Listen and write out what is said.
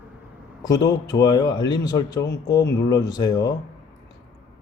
구독, 좋아요, 알림 설정 꼭 눌러주세요.